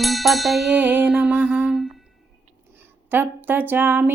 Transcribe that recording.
పతయే నమః. తప్తచామీ.